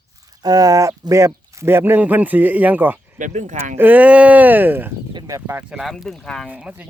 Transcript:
แบบหนึ่งเพิ่นสีอิหยังก่อ แบบดึงคาง เออ เป็นแบบปากฉลามดึงคางมันจะ